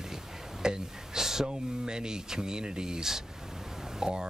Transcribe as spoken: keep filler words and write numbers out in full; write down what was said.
And so many communities are.